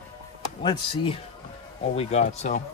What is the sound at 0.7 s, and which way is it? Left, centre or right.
Speech, centre.